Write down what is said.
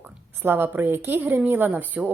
Слава про який гриміла на всю.